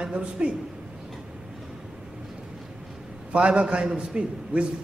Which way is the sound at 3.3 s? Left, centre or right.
Right.